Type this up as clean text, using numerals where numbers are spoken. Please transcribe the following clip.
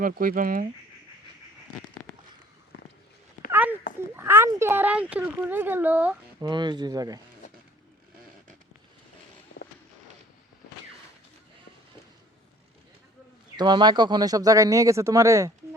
তোমার কই পামু? আন্টি আর আঙ্কেল ঘুরে গেল। ওই যে জায়গায়। তোমার মা কখন এসব জায়গায় নিয়ে গেছে তোমারে?